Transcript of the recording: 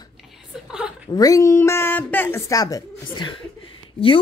Ring my bell. Stop it. Stop. You.